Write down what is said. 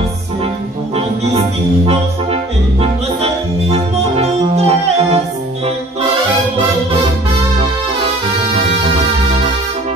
En mundos distintos, el mundo es el mismo, ¿tú crees que no?